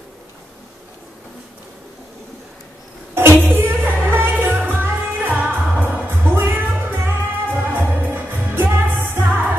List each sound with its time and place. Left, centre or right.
3.2 s music: right